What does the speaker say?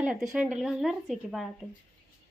ते सँडल घालणारच आहे की बाळा ते.